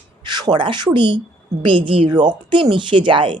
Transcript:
সরাসরি বেজির রক্তে মিশে যায়।